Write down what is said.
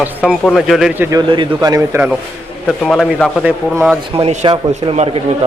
संपूर्ण ज्वेलरीचे ज्वेलरी दुकान आहे मित्रांनो. तर तुम्हाला मी दाखवत आहे पूर्ण आज मनीषा होलसेल मार्केट मित्रांनो.